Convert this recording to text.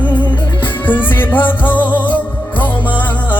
ถึงสิพาเขาเข้ามา